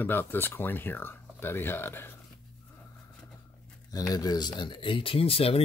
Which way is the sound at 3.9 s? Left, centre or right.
Centre.